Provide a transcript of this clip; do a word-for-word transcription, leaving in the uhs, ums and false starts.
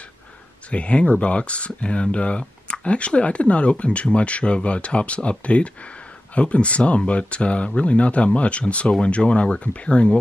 It's a hanger box, and uh, actually I did not open too much of uh, Topps Update. I opened some, but uh, really not that much. And so when Joe and I were comparing what